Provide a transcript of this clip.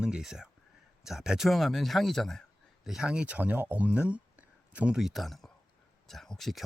게 있어요. 자, 배초향 하면 향이잖아요. 근데 향이 전혀 없는 종도 있다는 거. 자, 혹시.